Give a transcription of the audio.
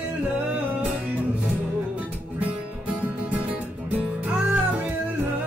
Love you so. I really love.